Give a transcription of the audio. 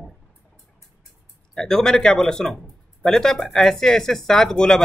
देखो मैंने क्या बोला, सुनो। पहले तो आप ऐसे ऐसे 7 गोला।